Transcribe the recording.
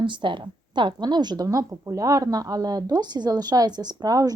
Монстера. Так, вона вже давно популярна, але досі залишається справжньою.